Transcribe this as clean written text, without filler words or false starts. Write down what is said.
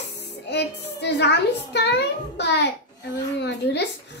It's the zombies time, but I really want to do this.